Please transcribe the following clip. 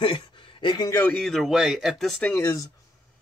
It can go either way. If this thing is